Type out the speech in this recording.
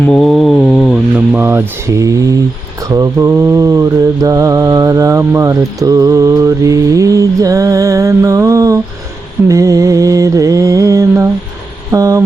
মন মাঝি খবরদার আমার তরি যেন ভেরে না।